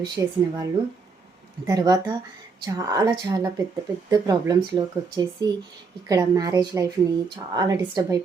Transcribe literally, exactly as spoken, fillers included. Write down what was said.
చేసిన వాళ్ళు తర్వాత చాలా చాలా పెద్ద పెద్ద ప్రాబ్లమ్స్లోకి వచ్చేసి ఇక్కడ మ్యారేజ్ లైఫ్ని చాలా డిస్టర్బ్.